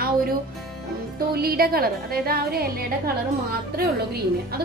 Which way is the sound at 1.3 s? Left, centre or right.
Right.